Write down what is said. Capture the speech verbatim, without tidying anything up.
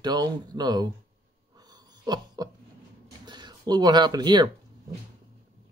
Don't know. Look what happened here.